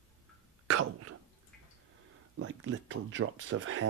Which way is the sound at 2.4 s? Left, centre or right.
Right.